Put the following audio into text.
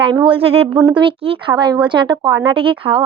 আমি বলছি যে বোন তুমি কী খাবা? আমি বলছি একটা কর্নাটকি খাও।